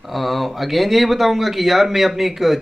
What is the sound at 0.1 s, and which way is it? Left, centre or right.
A man's voice, centre.